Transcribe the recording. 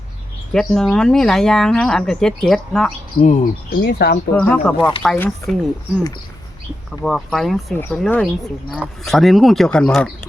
71มันมีหลายอย่างทั้งอันก็77เนาะ อืม มีสามตัว เออเฮาก็บอกไปจังซี่ก็บอกไปจังซี่ไปเลยจังซี่นะ ฝันเห็นงูเกี่ยวกันบ่ครับ